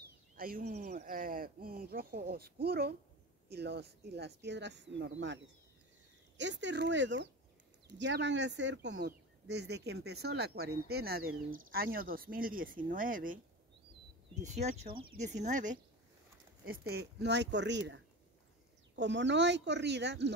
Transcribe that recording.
Hay un rojo oscuro y las piedras normales. Este ruedo ya van a ser como desde que empezó la cuarentena del año 2019, 18, 19, no hay corrida. Como no hay corrida, no.